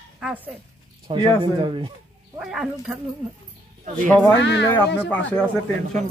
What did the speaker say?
আছে। কি আছে? ওই আলু ঠালু। সবাই মিলে আপনার পাশে আছে, টেনশন।